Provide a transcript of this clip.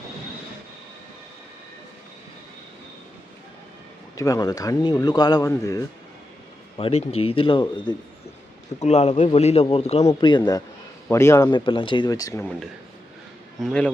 பாருங்க, அந்த தண்ணி உள்ளுக்கால வந்து வடிஞ்சு இதில் இதுக்குள்ளால போய் வெளியில் போகிறதுக்கெல்லாம் எப்படி அந்த வடிகால் அமைப்பெல்லாம் செய்து வச்சிருக்கணுமெண்டு உண்மையில்.